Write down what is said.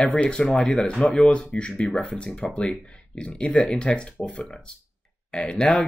Every external idea that is not yours, you should be referencing properly using either in-text or footnotes. And now